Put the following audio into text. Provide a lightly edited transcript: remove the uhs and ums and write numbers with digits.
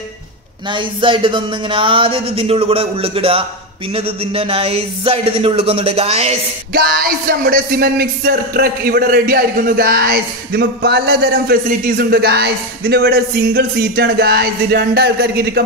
നൈസായിട്ട് ഇതൊന്ന് ഇങ്ങനെ ആദ്യം ഇത് ഇതിന്റെ ഉള്ളിൽ കൂടെ ഉള്ളിൽ ഇടുക, പിന്നെ ഇത് ഇതിന്റെ നൈസായിട്ട് ഇതിന്റെ ഉള്ളിൽ കൊന്നിട്ട് ഗായ്സ്. നമ്മുടെ cement mixer truck ഇവിടെ റെഡി ആയിരിക്കുന്നു ഗായ്സ്. ഇതിന് പലതരം ഫെസിലിറ്റീസ് ഉണ്ട് ഗായ്സ്. ഇതിന്റെ ഇവിടെ സിംഗിൾ സീറ്റാണ് ഗായ്സ്. ഇത് രണ്ടാൾക്കാർക്ക് ഇരിക്കാൻ.